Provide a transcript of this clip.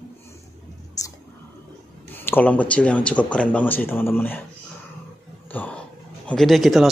Kolam kecil yang cukup keren banget sih teman-teman ya. Tuh. Oke deh, kita langsung.